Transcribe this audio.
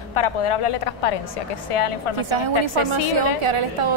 Para poder hablar de transparencia, que sea la información Quizás es una información que ahora el Estado